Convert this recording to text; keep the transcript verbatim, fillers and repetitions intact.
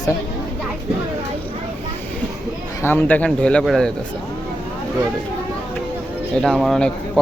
হাম দেখেন ঢইলা পড়ে যেতেছে গরুর। এটা আমার অনেক।